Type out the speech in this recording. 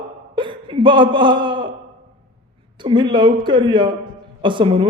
बाबा, तुम्ही लवकर या, असं म्हणून.